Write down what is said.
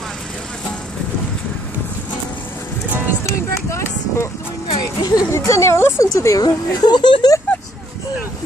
It's doing great, guys. Doing great. You didn't even listen to them.